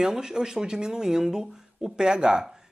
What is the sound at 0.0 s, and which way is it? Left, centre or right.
Speech, centre.